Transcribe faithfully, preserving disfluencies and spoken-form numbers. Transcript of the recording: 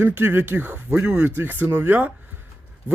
Жінки, в яких воюють їх синов'я.